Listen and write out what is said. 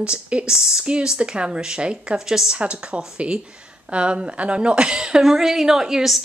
Excuse the camera shake, I've just had a coffee, and I'm really not used